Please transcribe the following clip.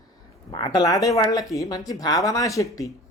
మాటలాడే వాళ్ళకి మంచి భావనాశక్తి.